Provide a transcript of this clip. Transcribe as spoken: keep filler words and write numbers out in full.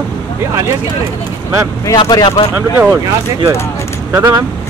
ये आलिया किधर है? मैम यहाँ पर, यहाँ पर। मैम रुकिए, होल्ड। यहाँ से? ये श्रद्धा मैम।